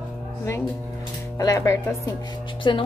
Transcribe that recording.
Tá vendo? Ela é aberta assim. Tipo, você não